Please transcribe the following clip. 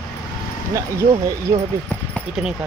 ना, यो है, यो है भी इतने का।